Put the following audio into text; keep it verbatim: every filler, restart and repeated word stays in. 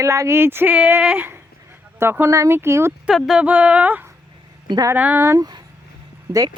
লাগিয়েছে, তখন আমি কি উত্তর দেবো? দাঁড়ান, দেখ।